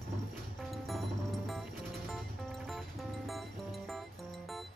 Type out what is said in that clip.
(no speech)